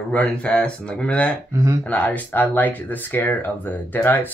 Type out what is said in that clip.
Running fast and like, remember that? Mm-hmm. And I liked the scare of the Deadites.